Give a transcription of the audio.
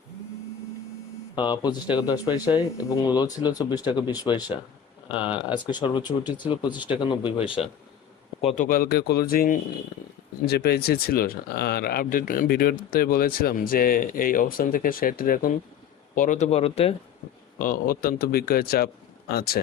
25 টাকা 10 পয়সায় এবং লো ছিল 24 টাকা 20 পয়সা। আর আজকে সর্বোচ্চ উঠেছিল 25 টাকা 90 পয়সা। গতকালকে ক্লোজিং যে পেয়েছে ছিল, আর আপডেট ভিডিওতে বলেছিলাম যে এই অবস্থান থেকে শেয়ারটির এখন পরতে পরতে অত্যন্ত বিক্রয়ের চাপ আছে।